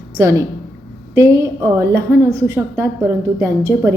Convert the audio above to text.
चणे. ते लहान असू शकतात, परंतु त्यांचे.